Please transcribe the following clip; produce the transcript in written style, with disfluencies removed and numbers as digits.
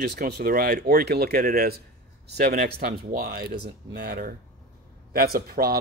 Just comes for the ride, or you can look at it as 7x times y, it doesn't matter. That's a product.